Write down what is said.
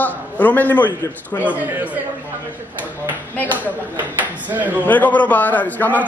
რომელი მოიგებთ თქვენ როგორ? ესე რომ ვითამაშოთ. მეგობრობა. მეგობრობა არ არის.